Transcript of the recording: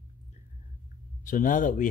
So now that we